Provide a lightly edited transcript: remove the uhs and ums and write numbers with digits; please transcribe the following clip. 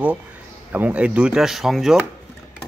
এবং এই দুইটার সংযোগ।